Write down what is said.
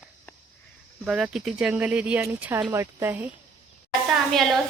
बघा किती जंगल एरिया आणि छान वाटत आहे. आता आम्ही आलो.